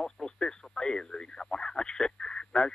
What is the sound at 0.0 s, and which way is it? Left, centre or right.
Speech, centre.